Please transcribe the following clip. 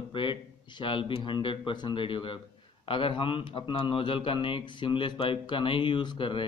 Separate shall be 100% radiographic. अगर हम अपना नोजल का नेक सीमलेस पाइप का नहीं यूज़ कर रहे।